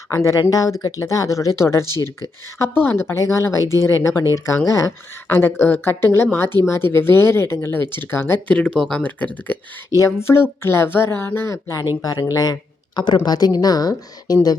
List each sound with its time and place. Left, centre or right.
0.1 s speech: left
5.3 s speech: left
8.4 s speech: centre
8.8 s speech: centre
9.0 s speech: left
9.9 s a woman's voice: left